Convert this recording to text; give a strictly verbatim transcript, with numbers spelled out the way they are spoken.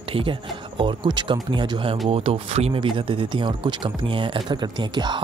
ठीक है। और कुछ कंपनियां जो हैं वो तो फ्री में वीज़ा दे देती हैं और कुछ कंपनियां ऐसा करती हैं कि।